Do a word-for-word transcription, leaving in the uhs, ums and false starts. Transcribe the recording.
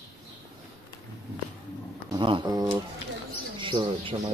Aha. Uh, sh- shall.